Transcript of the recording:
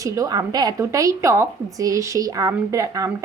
ছিল। আমটা এতটাই টক যে সেই আমটা।